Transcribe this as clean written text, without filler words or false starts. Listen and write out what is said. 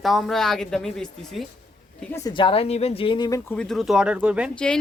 তাও আমরা আগের দামই বেচতেছি, ঠিক আছে? যারাই নেবেন, যেই নেবেন, খুবই দ্রুত অর্ডার করবেন। যেই।